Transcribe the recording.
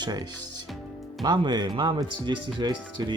6. Mamy 36, czyli